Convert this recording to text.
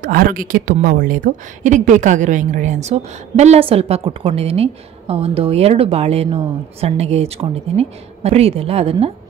ಆರೋಗ್ಯಕ್ಕೆ ತುಂಬ ಒಳ್ಳೆಯದು. ಇದಕ್ಕೆ ಬೇಕಾಗಿರೋ ಇಂಗ್ರೀಡಿಯೆಂಟ್ಸು: ಬೆಲ್ಲ ಸ್ವಲ್ಪ ಕುಟ್ಕೊಂಡಿದ್ದೀನಿ, ಒಂದು 2 ಬಾಳೆಹಣ್ಣು ಸಣ್ಣಗೆ ಹೆಚ್ಕೊಂಡಿದ್ದೀನಿ, ಮರಿ ಇದೆಲ್ಲ ಅದನ್ನು.